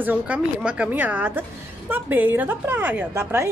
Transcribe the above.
Fazer uma caminhada na beira da praia. Dá pra ir.